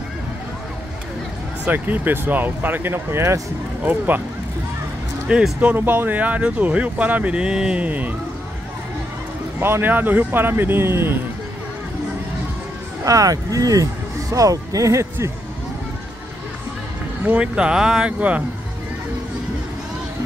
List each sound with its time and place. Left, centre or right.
1.7 s speech: right
3.8 s speech: right
5.6 s speech: right
9.6 s speech: right
13.0 s speech: right
17.4 s speech: centre